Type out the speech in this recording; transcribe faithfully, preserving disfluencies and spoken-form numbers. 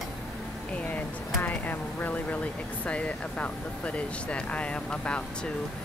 And I am really, really excited about the footage that I am about to.